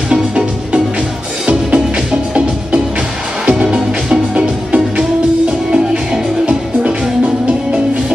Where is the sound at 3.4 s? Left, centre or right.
Right.